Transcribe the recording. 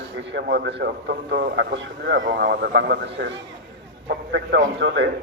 Asia মহাদেশে অত্যন্ত আকর্ষণীয় এবং আমাদের বাংলাদেশের প্রত্যেকটা অঞ্চলে।